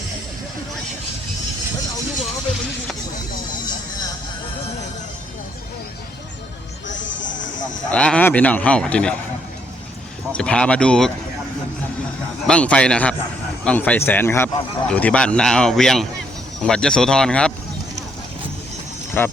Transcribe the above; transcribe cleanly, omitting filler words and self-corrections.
พี่น้องเฮ้าที่นี่ จะพามาดู บั้งไฟนะครับ บั้งไฟแสนครับ อยู่ที่บ้านนาเวียงจังหวัดยโสธรครับ ครับ